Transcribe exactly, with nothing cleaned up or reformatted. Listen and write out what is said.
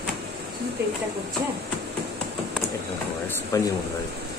শুধু পেটটা করছে। একদম স্পঞ্জের মতো লাগে।